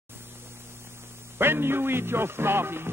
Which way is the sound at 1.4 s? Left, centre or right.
Right.